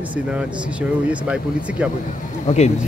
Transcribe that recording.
Se nan diskisyon yo ye, se bagay politik y ap regle. Ok.